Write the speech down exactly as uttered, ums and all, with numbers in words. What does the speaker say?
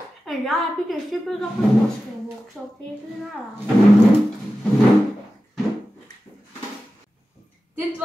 En daar heb ik een super grappig masker voor. Ik zal het even nalaten. Dit